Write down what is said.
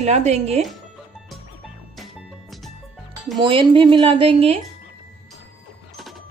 मिला देंगे, मोयन भी मिला देंगे।